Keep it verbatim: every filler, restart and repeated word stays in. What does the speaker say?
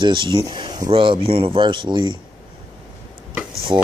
This rub universally for.